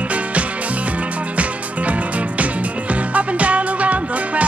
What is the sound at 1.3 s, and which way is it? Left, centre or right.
Music, right.